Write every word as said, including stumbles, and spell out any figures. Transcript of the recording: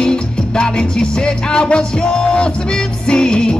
Darling, she said I was yours to be seen.